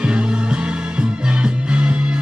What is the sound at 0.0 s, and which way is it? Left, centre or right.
Music, right.